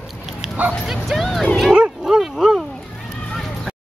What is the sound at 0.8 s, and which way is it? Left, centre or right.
Bow-wow, centre.